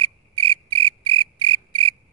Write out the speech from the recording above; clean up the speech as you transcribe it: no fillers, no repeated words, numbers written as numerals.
(no speech)